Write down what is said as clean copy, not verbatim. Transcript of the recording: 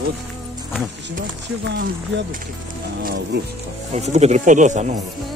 Ceva în viaduct. Am vrut să fac. Am făcut pentru podul ăsta, nu?